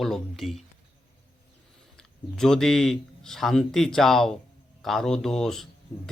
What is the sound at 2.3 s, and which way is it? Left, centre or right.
Speech, centre.